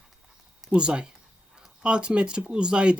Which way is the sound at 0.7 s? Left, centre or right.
Centre.